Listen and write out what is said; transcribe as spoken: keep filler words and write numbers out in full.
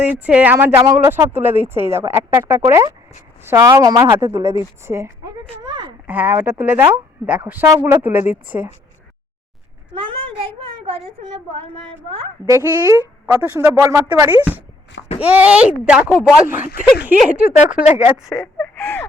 দিচ্ছে, আমার জামাগুলো সব তুলে দিচ্ছে। এই দেখো, একটা একটা করে সব আমার হাতে তুলে দিচ্ছে। হ্যাঁ, ওটা তুলে দাও। দেখো, সবগুলো তুলে দিচ্ছে। মামা, দেখবো আমি কত সুন্দর বল মারবো। দেখি কত সুন্দর বল মারতে পারিস। এই দেখো, বল মারতে গিয়ে জুতো খুলে গেছে।